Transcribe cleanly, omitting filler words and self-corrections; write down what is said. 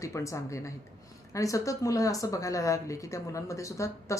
पण चांगले नाहीत. आणि सतत मुलं असं बघायला लागले की त्या मुलांमध्ये सुद्धा.